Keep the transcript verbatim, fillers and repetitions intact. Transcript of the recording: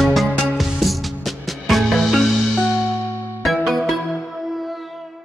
(no speech)